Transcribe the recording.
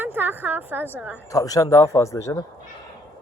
Daha fazla. Tavşan daha fazla canım.